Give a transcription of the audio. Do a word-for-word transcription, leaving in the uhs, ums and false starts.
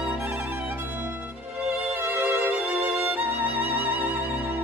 (no speech)